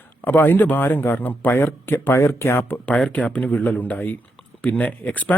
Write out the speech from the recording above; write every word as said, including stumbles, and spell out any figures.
അപ്പോൾ അതിന്റെ ഭാരം കാരണം പയർ പയർ ക്യാപ്പ് പയർ ക്യാപ്പിന് വിള്ളലുണ്ടായി. പിന്നെ എക്സ്പാൻഷൻ.